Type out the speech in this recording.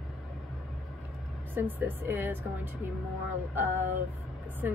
Since this is going to be more of, since